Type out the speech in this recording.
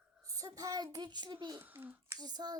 Süper güçlü bir.